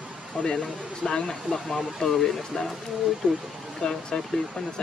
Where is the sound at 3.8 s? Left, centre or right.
Centre.